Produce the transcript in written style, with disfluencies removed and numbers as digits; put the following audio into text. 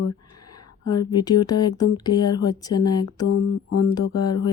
আর ভিডিওটাও একদম ক্লিয়ার হচ্ছে না, একদম অন্ধকার হয়ে।